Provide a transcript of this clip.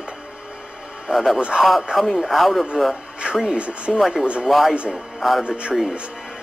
That was hot coming out of the trees. It seemed like it was rising out of the trees.